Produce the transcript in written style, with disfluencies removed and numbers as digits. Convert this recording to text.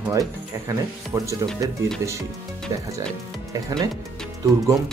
হয় এখানে পর্যটকদের ভিড় বেশি দেখা যায়। এখানে দুর্গম।